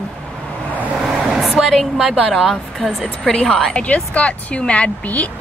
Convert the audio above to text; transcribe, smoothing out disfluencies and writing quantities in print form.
Sweating my butt off because it's pretty hot. I just got to Mad Beet.